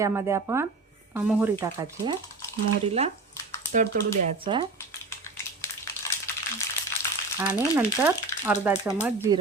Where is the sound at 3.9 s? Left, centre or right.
Right.